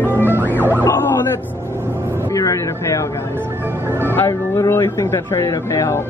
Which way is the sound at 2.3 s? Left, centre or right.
Left.